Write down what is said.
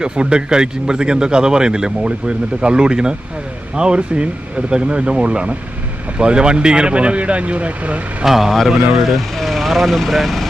ഫുഡൊക്കെ കഴിക്കുമ്പോഴത്തേക്ക് എന്തോ കഥ പറയുന്നില്ലേ, മുകളിൽ പോയിരുന്നിട്ട് കള്ളു കുടിക്കണ ആ ഒരു സീൻ എടുത്തേക്കുന്നത് ഇതിന്റെ മുകളിലാണ്. അപ്പോൾ അതിലെ വണ്ടി ഇങ്ങനെ പോകുന്നത്. വീട് 500 ഏക്കർ. ആ, ആരമന വീട്, ആറാം തമ്പുരാൻ.